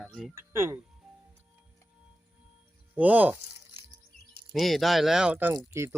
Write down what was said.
นี้ โอ้ นี่ได้แล้วตั้งกี่ตัว